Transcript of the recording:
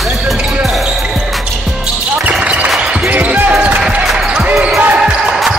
Ręce w górę!